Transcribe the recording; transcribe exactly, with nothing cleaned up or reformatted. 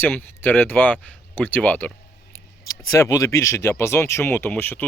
вісім два культиватор. Це буде більший діапазон. Чому? Тому що тут